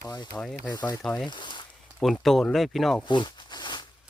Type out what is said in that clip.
ค่อยถอยค่อยๆถอย ปุ่นโตนเลยพี่น้องคุณ